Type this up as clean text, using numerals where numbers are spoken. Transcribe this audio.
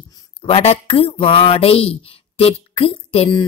வடக்கு வாடை, தெற்கு தென்னை.